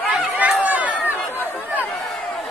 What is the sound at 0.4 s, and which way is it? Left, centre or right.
Run, right.